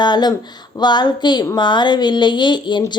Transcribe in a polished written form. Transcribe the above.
வாழ்க்கை மாறவில்லையே என்ற.